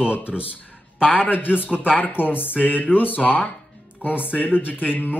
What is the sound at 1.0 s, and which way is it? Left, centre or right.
A man's voice, left.